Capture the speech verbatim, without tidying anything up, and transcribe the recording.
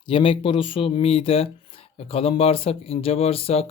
Yemek borusu, mide, kalın bağırsak, ince bağırsak,